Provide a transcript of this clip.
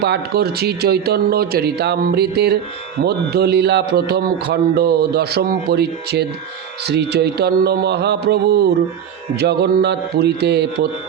পাঠ করছি চৈতন্য চরিতামৃতের মধ্যলীলা প্রথম খণ্ড দশম পরিচ্ছেদ, শ্রী চৈতন্য মহাপ্রভুর জগন্নাথ পুরীতে।